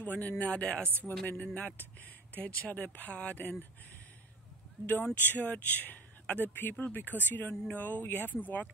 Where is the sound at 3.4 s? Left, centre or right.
Left.